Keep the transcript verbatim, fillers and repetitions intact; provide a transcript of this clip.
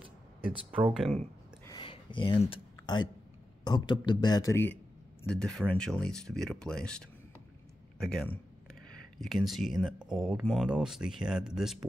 It's broken, and I hooked up the battery. The differential needs to be replaced. Again, you can see in the old models they had this.